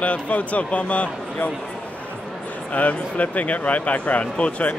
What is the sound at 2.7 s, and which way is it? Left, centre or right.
A man's voice, left.